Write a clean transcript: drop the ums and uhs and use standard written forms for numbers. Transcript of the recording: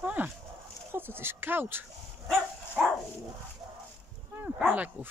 Ah, god, het is koud. Ah, het lijkt wel.